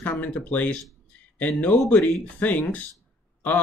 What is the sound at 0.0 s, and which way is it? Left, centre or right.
Speech, left.